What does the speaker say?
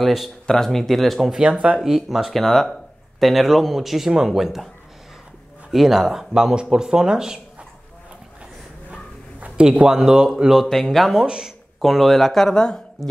Transmitirles confianza y más que nada tenerlo muchísimo en cuenta. Y nada, vamos por zonas y cuando lo tengamos con lo de la carda,